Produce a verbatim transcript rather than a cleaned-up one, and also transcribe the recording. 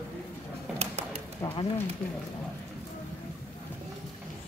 Ladro non.